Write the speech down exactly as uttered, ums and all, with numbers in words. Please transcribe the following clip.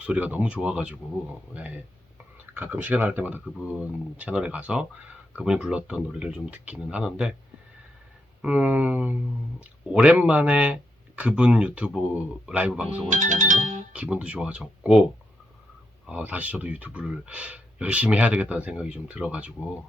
목소리가 너무 좋아가지고, 예, 가끔 시간 날 때마다 그분 채널에 가서 그분이 불렀던 노래를 좀 듣기는 하는데, 음, 오랜만에 그분 유튜브 라이브 방송을 보고 기분도 좋아졌고, 어, 다시 저도 유튜브를 열심히 해야 되겠다는 생각이 좀 들어가지고.